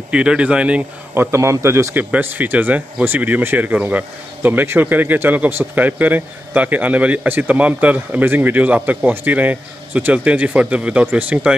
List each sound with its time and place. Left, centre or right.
0.1 s speech: centre
1.1 s a man's voice: right
2.0 s speech: right